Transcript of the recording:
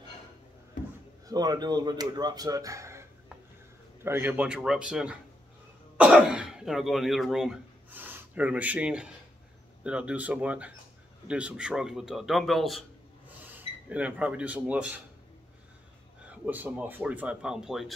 So what I do is I'm going to do a drop set. Try to get a bunch of reps in. And I'll go in the other room. Here's a machine. Then I'll do some shrugs with the dumbbells, and then probably do some lifts with some 45-pound plates.